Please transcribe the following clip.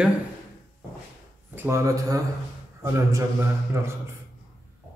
إطلالتها على المجمع من الخلف.